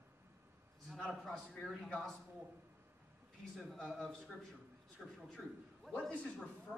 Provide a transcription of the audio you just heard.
This is not a prosperity gospel piece of scriptural truth. What this is referring